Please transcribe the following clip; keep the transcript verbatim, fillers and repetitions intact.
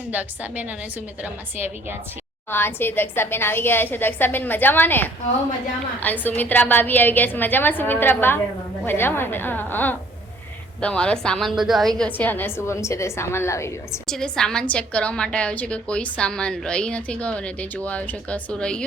દક્ષાબેન અને સુમિત્રા માસી આવી ગયા છે. આ છે દક્ષાબેન આવી ગયા છે. દક્ષાબેન, મજામાં ને? મજામાં. અને સુમિત્રા બા બી આવી ગયા છે. મજામાં સુમિત્રા બા? મજામાં ને? હા હા. તમારો સામાન બધો આવી ગયો છે અને શુભમ છે તે સામાન લાવી રહ્યો છે. તે સામાન ચેક કરવા માટે આવ્યો છે કે કોઈ સામાન રહી નથી ગયો ને તે જોવા આવ્યો છે, કશું રહ્યું.